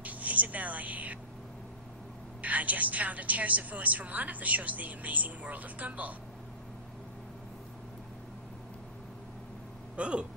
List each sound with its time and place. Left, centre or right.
0.0 s speech: right
2.4 s a woman's voice: right
9.9 s speech: right